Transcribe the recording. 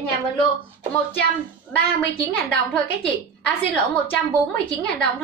Nhà mình luôn 139.000 đồng thôi các chị. À xin lỗi, 149.000 đồng.